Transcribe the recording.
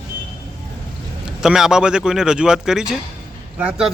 તમે આ બાબતે કોઈને રજૂઆત કરી છે? રાતના.